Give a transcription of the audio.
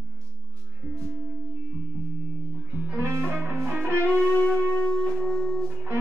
(no speech)